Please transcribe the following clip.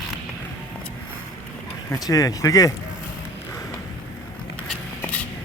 그렇지, 길게.